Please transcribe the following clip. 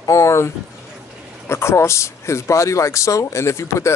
arm across his body like so, and if you put that